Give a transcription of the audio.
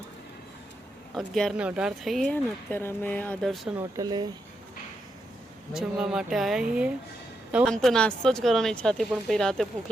11:18 થઈ છે ને અત્યારે અમે આ દર્શન હોટલે જમવા માટે આવ્યા છીએ. આમ તો નાસ્તો જ કરવાની ઈચ્છા હતી, પણ પછી રાતે ભૂખ.